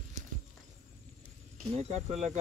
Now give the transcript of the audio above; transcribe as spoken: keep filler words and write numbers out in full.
मेका टोला।